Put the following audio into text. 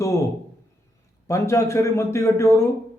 ಪಂಚಾಕ್ಷರಿ ಮತ್ತಿಗಟ್ಟಿಯವರು.